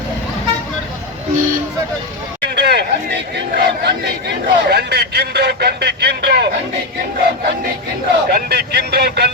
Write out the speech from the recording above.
கண்டிக்கின்றோம், கண்டிக்கின்றோம், கண்டிக்கின்றோம், கண்டிக்கின்றோம்.